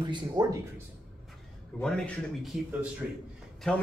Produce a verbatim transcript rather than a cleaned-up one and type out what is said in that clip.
Increasing or decreasing. We want to make sure that we keep those straight. Tell me.